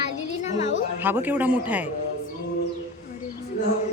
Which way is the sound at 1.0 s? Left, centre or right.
Centre.